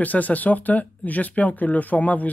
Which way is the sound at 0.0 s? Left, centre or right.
Left.